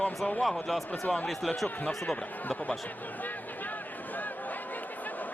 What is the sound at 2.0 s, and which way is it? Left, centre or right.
Speech, left.